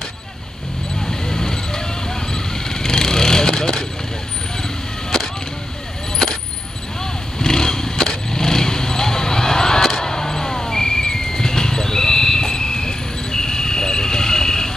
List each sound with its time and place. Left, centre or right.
1.0 s vehicle: centre
7.3 s vehicle: centre
9.8 s a sound: centre